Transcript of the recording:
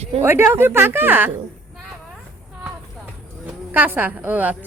ওইটাও কি পাকা? কাঁচা। ও আচ্ছা।